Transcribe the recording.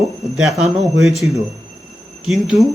দেখানো হয়েছিল, কিন্তু।